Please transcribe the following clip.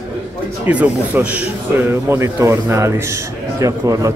Izobuszos monitornál is gyakorlatilag.